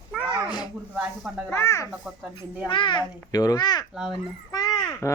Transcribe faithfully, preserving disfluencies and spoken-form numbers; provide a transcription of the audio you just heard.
లావణ్య ఊరికి రాఖీ పండగ రాఖీ పండగ వస్తాను అంటుంది. ఎవరు? లావణ్య.